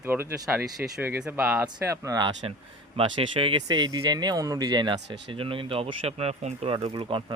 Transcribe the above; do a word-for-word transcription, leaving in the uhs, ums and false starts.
পারো যে শাড়ি শেষ হয়ে গেছে বা আছে, আপনারা আসেন, বা শেষ হয়ে গেছে এই ডিজাইনে অন্য ডিজাইন আছে, সেজন্য কিন্তু অবশ্যই আপনারা ফোন করে অর্ডারগুলো কনফার্ম।